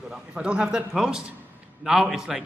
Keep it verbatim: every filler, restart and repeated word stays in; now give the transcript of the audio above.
Go down. If I don't have that post, now it's like.